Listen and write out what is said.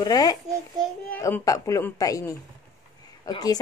Surat 44 ini. Okey.